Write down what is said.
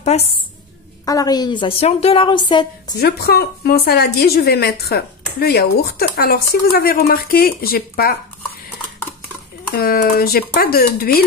Passe à la réalisation de la recette. Je prends mon saladier, je vais mettre le yaourt. Alors si vous avez remarqué, j'ai pas d'huile.